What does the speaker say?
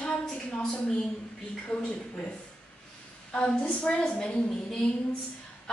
Sometimes it can also mean be coated with. This word has many meanings.